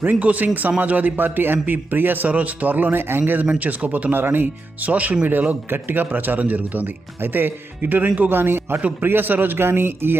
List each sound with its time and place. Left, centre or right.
0.0 s a man's voice: right